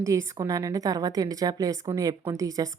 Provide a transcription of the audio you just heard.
తీసుకున్నానండి. తర్వాత ఎండు చేపలు వేసుకుని వేపుకుని తీసేసుకున్నాను.